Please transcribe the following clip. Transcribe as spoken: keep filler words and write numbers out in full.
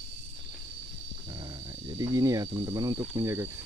Nah, jadi gini ya teman-teman, untuk menjaga.